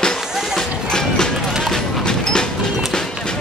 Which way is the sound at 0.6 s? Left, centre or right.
Centre.